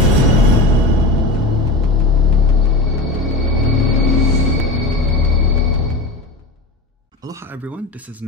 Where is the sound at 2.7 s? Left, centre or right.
Centre.